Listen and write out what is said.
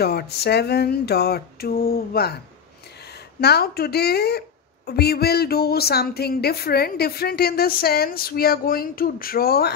7.21. Now today we will do something different in the sense we are going to draw